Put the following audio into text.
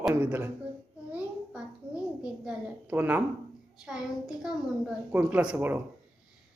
বিদ্যালয়। প্রাথমিক বিদ্যালয়। তোমার নাম? সায়ন্তিকা মণ্ডল। কোন ক্লাসে পড়ো?